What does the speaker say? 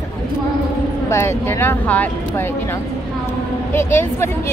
But they're not hot, but you know, it is what it